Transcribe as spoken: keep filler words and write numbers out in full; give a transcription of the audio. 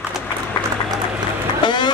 Oo.